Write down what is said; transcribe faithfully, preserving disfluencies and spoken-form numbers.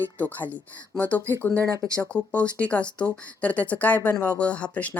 निघतो खाली, मग तो फेकून देण्यापेक्षा खूप पौष्टिक असतो, तर त्याचं काय बनवावं हा प्रश्न.